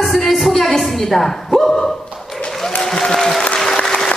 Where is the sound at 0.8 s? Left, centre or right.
Centre.